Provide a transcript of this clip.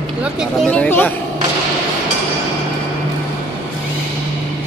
Laki kulong to. Marami-rami pa.